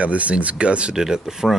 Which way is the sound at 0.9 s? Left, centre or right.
Centre.